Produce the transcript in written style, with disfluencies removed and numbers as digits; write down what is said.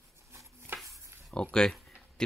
Ok.